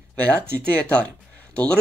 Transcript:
Veya TT Ethereum. Dolar.